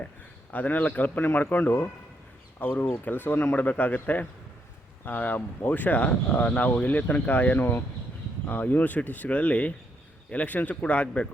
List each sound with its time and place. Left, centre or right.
0.5 s speech: left